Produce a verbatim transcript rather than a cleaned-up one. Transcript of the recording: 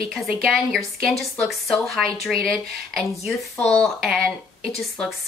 Because again, your skin just looks so hydrated and youthful, and it just looks